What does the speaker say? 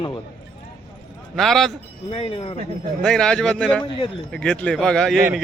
नाराज नाही ना, अजिबात नाही ना. घेतले बघा, येईन.